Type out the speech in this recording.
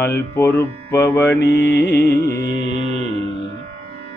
பொறுப்பவனீ.